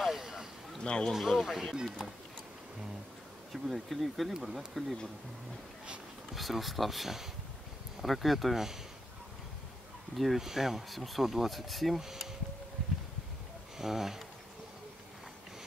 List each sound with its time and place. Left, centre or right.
0.0 s a sound: centre
0.8 s speech: left
1.1 s speech: centre
3.5 s speech: centre
6.3 s speech: centre
10.1 s speech: centre
13.7 s speech: centre